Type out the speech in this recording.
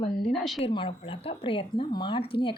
ಒಂದಿನ ಶೇರ್ ಮಾಡ್ಕೊಳಕ್ಕೆ ಪ್ರಯತ್ನ ಮಾಡ್ತೀನಿ.